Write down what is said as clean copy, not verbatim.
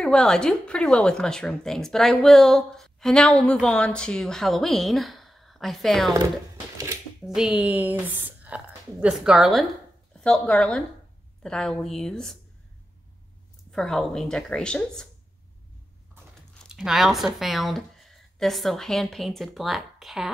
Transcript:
Well, I do pretty well with mushroom things, but I will. And now we'll move on to Halloween. I found this garland, felt garland, that I will use for Halloween decorations. And I also found this little hand-painted black cat.